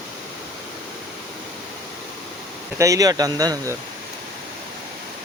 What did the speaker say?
काही इली वाटतं अंदाज नंतर.